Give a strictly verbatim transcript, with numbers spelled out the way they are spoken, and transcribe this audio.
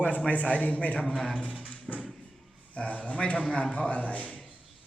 ว่าทำไมสายดินไม่ทำงาน อ่าแล้วไม่ทำงานเพราะอะไร